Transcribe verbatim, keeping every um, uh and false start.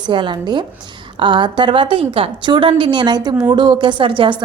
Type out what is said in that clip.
చేసేయాలండి. తర్వాత ఇంకా చూడండి, నేనైతే మూడు ఒకేసారి చేస్తాను.